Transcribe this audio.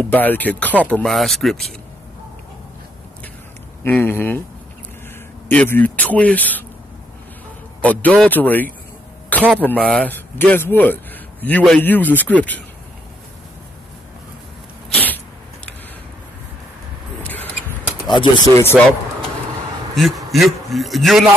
Nobody can compromise scripture. Mm-hmm. If you twist, adulterate, compromise, guess what? You ain't using scripture. I just said something. You're not.